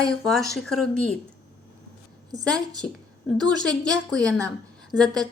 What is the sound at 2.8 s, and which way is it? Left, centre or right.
A woman's voice, centre.